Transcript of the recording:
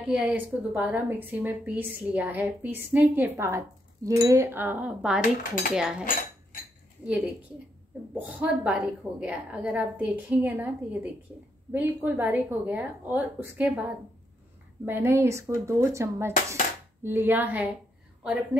किया है, इसको दोबारा मिक्सी में पीस लिया है। पीसने के बाद ये बारीक हो गया है। ये देखिए बहुत बारीक हो गया है। अगर आप देखेंगे ना तो ये देखिए बिल्कुल बारीक हो गया है। और उसके बाद मैंने इसको 2 चम्मच लिया है और अपने